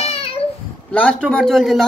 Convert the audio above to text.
Last over চলছে।